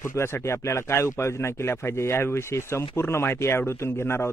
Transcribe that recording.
फुटव्यासाठी आपल्याला काय उपाययोजना केल्या पाहिजे याविषयी संपूर्ण माहिती या व्हिडिओतून घेणार आहोत.